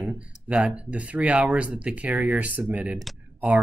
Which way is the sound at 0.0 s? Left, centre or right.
Centre.